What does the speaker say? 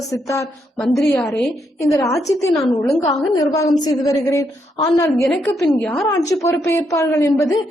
யோசித்தார். மந்திரியாரே, இந்த ராஜ்யத்தை நான் ஒழுங்காக நிர்வாகம் செய்து வருகிறேன். ஆனால் எனக்கு பின் யார் ஆட்சி பொறுப்பை ஏற்பார்கள் என்பது